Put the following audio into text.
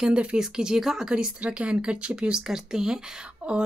के अंदर फेस कीजिएगा अगर इस तरह के हैंडकरचीफ यूज़ करते हैं। और।